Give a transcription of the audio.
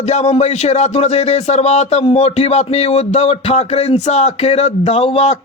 सध्या मुंबई शहरातूनच येते सर्वात मोठी बातमी. उद्धव ठाकरेंचा अखेर दहावा.